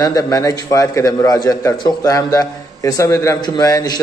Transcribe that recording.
Də mənə kifayət qədər müraciətlər çoxdur, həm də hesab edirəm ki, müəyyən işlər.